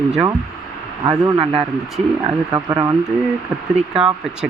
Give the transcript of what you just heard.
செஞ்சோம், அதுவும் நல்லா இருந்துச்சு. அதுக்கப்புறம் வந்து கத்திரிக்காய் பச்சடி.